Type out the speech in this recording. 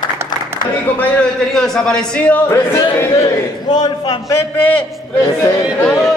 Mi compañero detenido desaparecido. Presente. Wolfgang Pepe. Presente.